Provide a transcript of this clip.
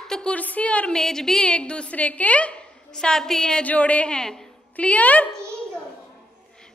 तो कुर्सी और मेज भी एक दूसरे के साथी हैं, जोड़े हैं। क्लियर?